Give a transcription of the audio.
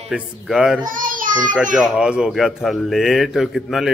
वापस घर। उनका जहाज हो गया था लेट। कितना लेट?